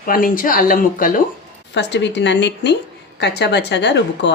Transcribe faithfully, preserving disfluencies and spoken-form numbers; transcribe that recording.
One inch అల్లం ముక్కలు. First వీటిని అన్నిటినీ కచ్చాబచ్చాగా రుబ్బుకోవాలి.